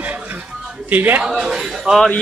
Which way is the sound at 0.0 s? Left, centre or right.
Right.